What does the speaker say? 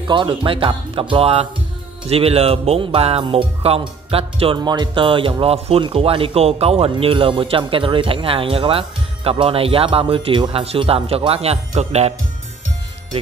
Có được mấy cặp cặp loa JBL 4310 Castrol Monitor, dòng loa full của Anico, cấu hình như L100 Canary thẳng hàng nha các bác. Cặp loa này giá 30 triệu, hàng sưu tầm cho các bác nha, cực đẹp.